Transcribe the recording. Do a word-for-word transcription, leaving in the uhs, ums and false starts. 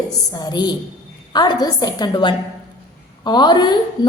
சரி. அடுத்தது second one, ஆறு.